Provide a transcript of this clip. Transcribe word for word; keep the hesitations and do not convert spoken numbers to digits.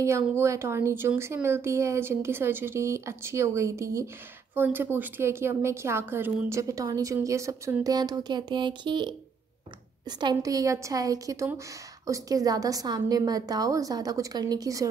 यंगवू attorney Jung से मिलती है जिनकी सर्जरी अच्छी हो गई थी। वो उनसे पूछती है कि अब मैं क्या करूं। जब अटॉर्नी जुंग ये सब सुनते हैं तो वो कहते हैं कि इस टाइम तो यही अच्छा है कि तुम उसके ज़्यादा सामने मत आओ, ज़्यादा कुछ करने की ज़रूरत।